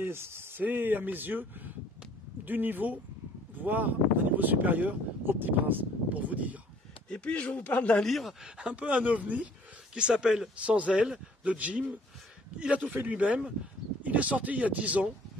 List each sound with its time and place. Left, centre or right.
0.0 s speech: right
7.1 s speech: centre
8.0 s speech: centre
8.5 s speech: centre
9.9 s speech: centre